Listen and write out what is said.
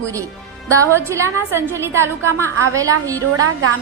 દાહોદ જિલ્લાના સંજેલી તાલુકામાં આવેલા હિરોડા ગામે.